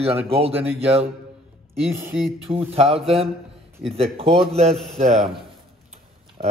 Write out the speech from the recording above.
On a Golden Eagle EC2000 is a cordless.